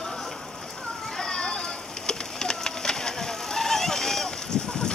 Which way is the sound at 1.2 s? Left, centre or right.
Centre.